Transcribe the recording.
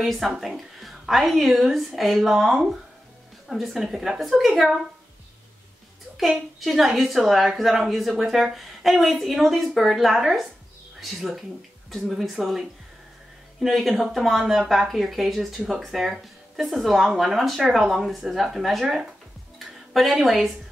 You something. I use a long, I'm just gonna pick it up. It's okay, girl. It's okay. She's not used to the ladder because I don't use it with her. Anyways, you know these bird ladders? She's looking. I'm just moving slowly. You know, you can hook them on the back of your cage. There's two hooks there. This is a long one. I'm not sure how long this is. I have to measure it. But anyways,